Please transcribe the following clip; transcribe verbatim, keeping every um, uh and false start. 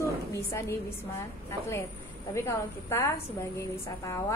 Bisa di Wisma Atlet. Tapi kalau kita sebagai wisatawan